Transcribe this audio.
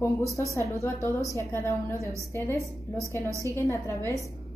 Con gusto saludo a todos y a cada uno de ustedes, los que nos siguen a través